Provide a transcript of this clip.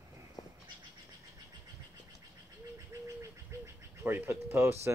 Before you put the posts